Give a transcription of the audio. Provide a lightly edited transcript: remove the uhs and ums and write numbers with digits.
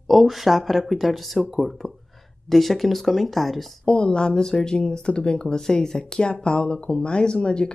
Ou chá para cuidar do seu corpo? Deixa aqui nos comentários. Olá, meus verdinhos, tudo bem com vocês? Aqui é a Paula com mais uma dica.